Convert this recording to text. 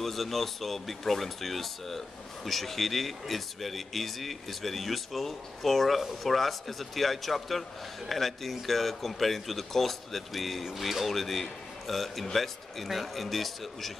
Was not so big problems to use Ushahidi. It's very easy, it's very useful for us as a TI chapter, and I think comparing to the cost that we already invest in this Ushahidi.